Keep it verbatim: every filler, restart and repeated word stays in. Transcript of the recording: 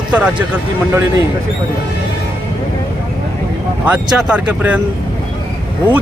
राज्यकर्ती मंडळींनी आजच्या तारखेपर्यंत होऊ.